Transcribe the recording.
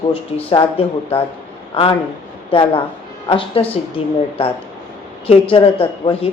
गोष्टी साध्य होतात आणि त्याला अष्टसिद्धी मिळतात. खेचरतत्वही.